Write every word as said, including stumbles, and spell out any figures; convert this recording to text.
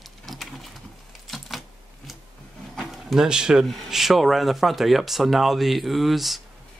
And then it should show right in the front there. Yep, so now the ooze